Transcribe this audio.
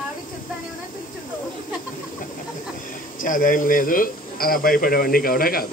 ఆవిడ చెప్తానేమన్నా పిలిచిండు. అదేం లేదు, అలా భయపడేవాడిని కూడా కాదు.